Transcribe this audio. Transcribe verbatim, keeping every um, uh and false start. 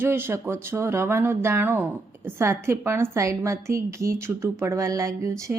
જોઈ શકો છો, રવાનો દાણો સાથે પણ સાઈડમાંથી ઘી છૂટું પડવા લાગ્યું છે.